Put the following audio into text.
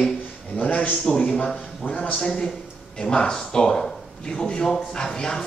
Ενώ ένα αριστούργημα μπορεί να μας φαίνεται εμάς τώρα λίγο πιο αδιάφορο.